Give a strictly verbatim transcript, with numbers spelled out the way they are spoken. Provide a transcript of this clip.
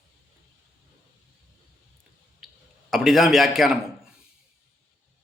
அப்படி தான் வியாக்கியானமும்.